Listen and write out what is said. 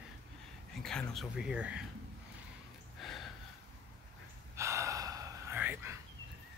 And condos over here. All right.